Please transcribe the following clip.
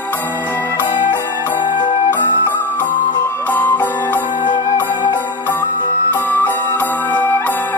(no speech)